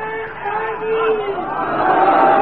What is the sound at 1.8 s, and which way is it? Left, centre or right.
Crowd, centre.